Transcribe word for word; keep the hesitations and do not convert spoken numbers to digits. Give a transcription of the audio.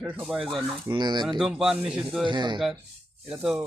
সবাই জানে। না, না, মানে ধূমপান নিষিদ্ধ হ্যাঁ। সরকার, এটা তো।